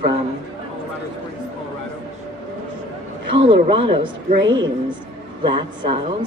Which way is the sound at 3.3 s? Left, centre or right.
Right.